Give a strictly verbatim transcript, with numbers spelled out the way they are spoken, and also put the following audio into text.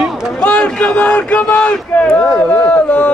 Walka, walka, walka!